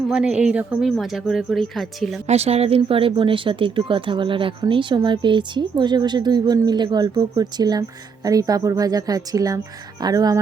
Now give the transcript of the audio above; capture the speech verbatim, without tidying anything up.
মানে এইরকমই মজা করে করেই খাচ্ছিলাম। আর সারাদিন পরে বোনের সাথে একটু কথা বলার এখনই সময় পেয়েছি। বসে বসে দুই বোন মিলে গল্পও করছিলাম আর এই পাঁপড় ভাজা খাচ্ছিলাম। আরও আমার।